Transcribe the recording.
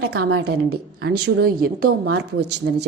కామాటేనండి, అన్షులో ఎంతో మార్పు వచ్చిందని.